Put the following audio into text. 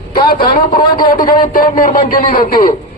का जाणीवपूर्वक या ठिकाणी तेढ निर्माण केली जाते?